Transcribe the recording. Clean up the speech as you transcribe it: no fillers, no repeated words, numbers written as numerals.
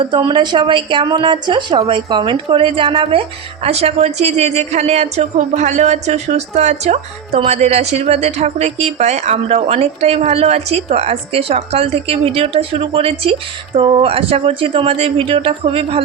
তোমরা সবাই কেমন আছো সবাই কমেন্ট করে জানাবে। আশা করছি যে যেখানে আছো খুব ভালো আছো, সুস্থ আছো। তোমাদের আশীর্বাদে ঠাকুরে কি পায় আমরাও অনেকটাই ভালো আছি। তো আজকে সকাল থেকে ভিডিওটা শুরু করেছি, তো আশা করছি তোমাদের ভিডিওটা খুবই ভালো।